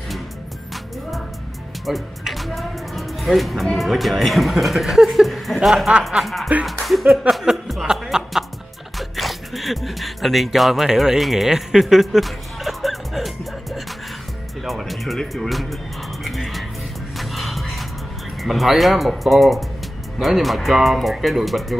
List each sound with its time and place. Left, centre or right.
1.9 s speech: centre
8.9 s music: centre
14.6 s speech: centre
16.3 s music: centre
18.4 s speech: centre